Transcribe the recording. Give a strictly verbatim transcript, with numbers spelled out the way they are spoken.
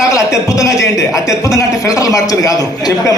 అత్యద్భుతంగా చేయండి. అత్యద్భుతంగా అంటే ఫిల్టర్లు మార్చదు కాదు, చెప్పే.